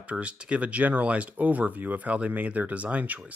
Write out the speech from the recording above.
To give a generalized overview of how they made their design choices.